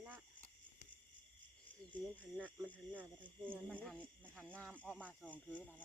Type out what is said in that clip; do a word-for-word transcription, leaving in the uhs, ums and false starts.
ละ ดีมันหันหน้ามันหันหน้าไปทางเฮือน มันหันมันหันน้ำออกมาสองถือแล้ว